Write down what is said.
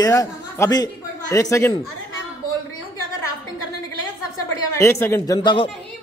है अभी एक सेकंड। अरे मैं बोल रही हूँ कि अगर राफ्टिंग करने निकलेगा सबसे बढ़िया। एक सेकंड, जनता को।